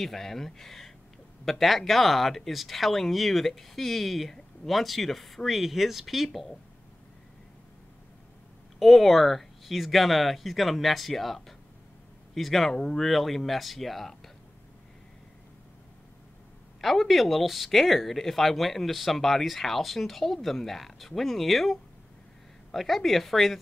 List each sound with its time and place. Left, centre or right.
0.0 s speech: centre
8.7 s speech: centre
16.8 s speech: centre